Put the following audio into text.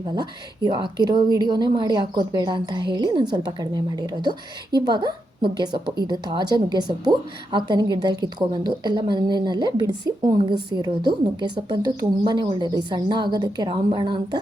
ಈ ಹಾಕಿರೋ ವೀಡಿಯೋನೇ ಮಾಡಿ ಹಾಕೋದು ಬೇಡ ಅಂತ ಹೇಳಿ ನಾನು ಸ್ವಲ್ಪ ಕಡಿಮೆ ಮಾಡಿರೋದು. ಇವಾಗ ನುಗ್ಗೆ ಸೊಪ್ಪು, ಇದು ತಾಜಾ ನುಗ್ಗೆ ಸೊಪ್ಪು ಆಗ್ತಾನೆ ಗಿಡದಲ್ಲಿ ಕಿತ್ಕೊಬಂದು ಎಲ್ಲ ಮನೆಯಲ್ಲೇ ಬಿಡಿಸಿ ಒಣಗಿಸಿರೋದು. ನುಗ್ಗೆ ಸೊಪ್ಪಂತೂ ತುಂಬಾ ಒಳ್ಳೆಯದು. ಈ ಸಣ್ಣ ಆಗೋದಕ್ಕೆ ರಾಮಬಾಣ ಅಂತ.